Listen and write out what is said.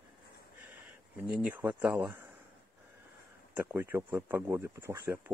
Мне не хватало такой теплой погоды, потому что я